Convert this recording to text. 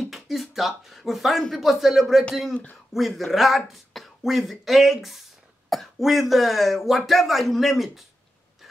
Easter, we find people celebrating with rat, with eggs, with whatever you name it.